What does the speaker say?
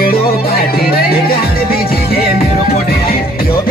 Party. एक हाड बीजी के मेरो कोटेली।